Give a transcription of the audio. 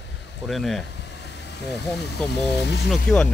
これね、もうほんともう道の際に。